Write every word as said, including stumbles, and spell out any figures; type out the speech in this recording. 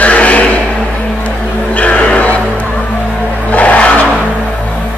Three, two, one.